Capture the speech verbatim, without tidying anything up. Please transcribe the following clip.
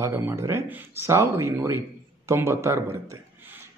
ಭಾಗ ಮಾಡಿದ್ರೆ ಸಾವಿರದ ಇನ್ನೂರ ತೊಂಬತ್ತಾರು ಬರುತ್ತೆ.